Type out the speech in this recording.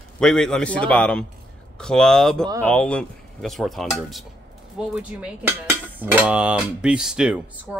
Wait, wait, let me see the bottom. Club, all that's worth hundreds. What would you make in this? Beef stew. Squirrel.